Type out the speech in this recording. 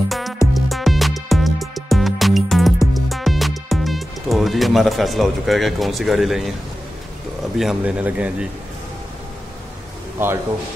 तो जी हमारा फैसला हो चुका है कि कौन सी गाड़ी लेनी है। तो अभी हम लेने लगे हैं जी आल्टो।